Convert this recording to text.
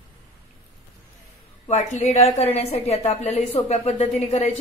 वाटलेली डाळ करण्यासाठी आता आपल्याला ही सोप्या पद्धतीने करायची.